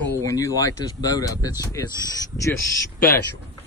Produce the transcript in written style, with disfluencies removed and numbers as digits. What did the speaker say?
When you light this boat up, it's just special.